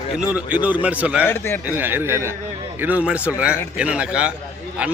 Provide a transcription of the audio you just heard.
இன்னொரு மேடை சொல்கிறேன், இருங்க இருங்க இருங்க. இன்னொரு மேடை சொல்கிறேன். என்னன்னாக்கா.